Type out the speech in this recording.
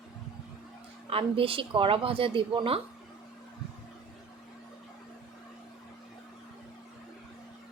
আমি বেশি কড়া ভাজা দিব না।